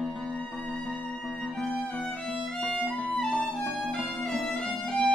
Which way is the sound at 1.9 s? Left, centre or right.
Left.